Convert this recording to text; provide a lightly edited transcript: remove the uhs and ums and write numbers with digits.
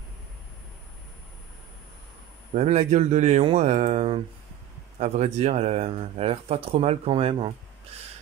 Même la gueule de Léon, à vrai dire, elle a l'air pas trop mal quand même, hein.